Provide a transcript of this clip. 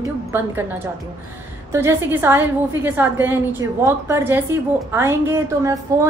बंद करना चाहती हूँ। तो जैसे कि साहिल वूफी के साथ गए हैं नीचे वॉक पर, जैसे ही वो आएंगे तो मैं फ़ोन।